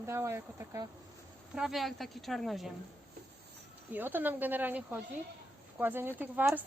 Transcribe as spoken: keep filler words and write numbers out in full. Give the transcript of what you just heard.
Wyglądała jako taka, prawie jak taki czarnoziem. I o to nam generalnie chodzi w kładzeniu tych warstw.